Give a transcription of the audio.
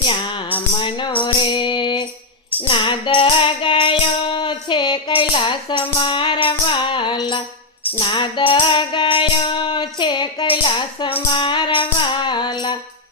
શ્યામનો રે. નાદ ગયો છે કૈલાસ મારા વાલા, નાદ ગયો છે કૈલાસ મારા વાલા.